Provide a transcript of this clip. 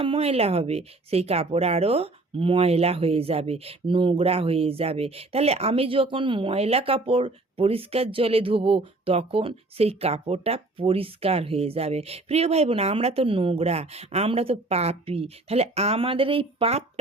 ময়লা হবে, সেই কাপড় আরও ময়লা হয়ে যাবে, নোংরা হয়ে যাবে। তাহলে আমি যখন ময়লা কাপড় পরিষ্কার জলে ধোবো, তখন সেই কাপড়টা পরিষ্কার হয়ে যাবে। প্রিয় ভাই বোন, আমরা তো নোংরা, আমরা তো পাপী। তাহলে আমাদের এই পাপটা।